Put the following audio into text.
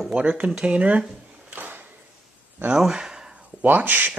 Water container. Now, watch.